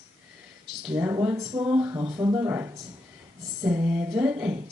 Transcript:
Just do that once more, off on the right. 7, 8.